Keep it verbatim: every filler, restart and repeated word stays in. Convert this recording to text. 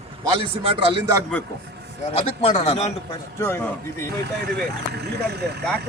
Policy matter ಅಲ್ಲಿಂದ ಆಗ್ಬೇಕು, ಅದಕ್ಕೆ ಮಾಡೋಣ ನಾವು. ಇನ್ನೊಂದು ಫಸ್ಟ್ ಇದು ಇದು ಹೋಯ್ತಾ ಇದೀವಿ ಈಗ ಅಲ್ಲಿ ದಾಖಲೆ.